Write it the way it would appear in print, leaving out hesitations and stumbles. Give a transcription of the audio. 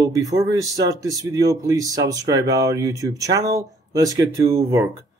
Before we start this video, please subscribe our YouTube channel. Let's get to work.